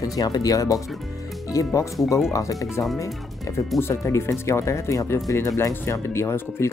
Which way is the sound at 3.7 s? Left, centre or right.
Left.